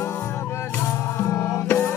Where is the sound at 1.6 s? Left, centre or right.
Left.